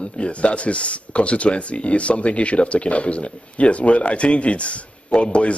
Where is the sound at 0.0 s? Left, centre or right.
Left.